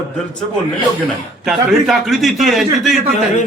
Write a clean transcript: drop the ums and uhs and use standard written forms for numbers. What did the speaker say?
बद्दलचं बोलणं योग्य नाही. टाकळी टाकळी तिथे आहे, तिथे येते.